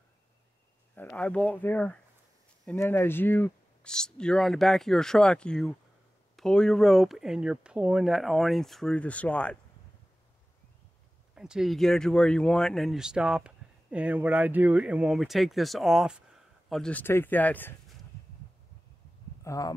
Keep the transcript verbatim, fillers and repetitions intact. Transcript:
That eye bolt there. And then as you, you're on the back of your truck, you pull your rope and you're pulling that awning through the slot until you get it to where you want, and then you stop. And what I do, and when we take this off, I'll just take that um,